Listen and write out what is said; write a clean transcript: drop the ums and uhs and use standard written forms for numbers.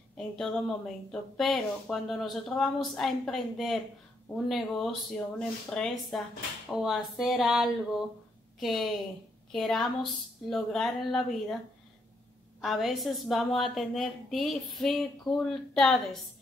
en todo momento. Pero cuando nosotros vamos a emprender un negocio, una empresa o hacer algo que queramos lograr en la vida, a veces vamos a tener dificultades.